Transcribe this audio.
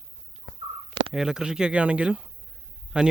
ഏലകൃഷിക്കൊക്കെ ആണെങ്കിലും.